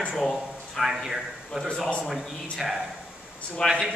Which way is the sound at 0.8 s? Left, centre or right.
Centre.